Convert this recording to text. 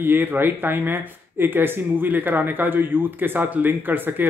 ये right time है एक ऐसी मूवी लेकर आने का जो यूथ के साथ लिंक कर सके।